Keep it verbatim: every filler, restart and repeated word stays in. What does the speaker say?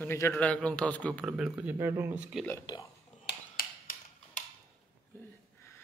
तो नीचे drawing room था, उसके ऊपर बिल्कुल ये बेडरूम, इसकी लाइट।